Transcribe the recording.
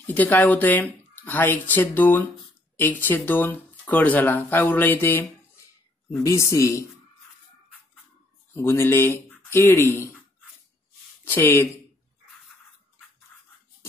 इथे काय होतंय? हा 1/2 1/2 कट झाला. काय उरलं इथे? BC गुणिले AD छेद.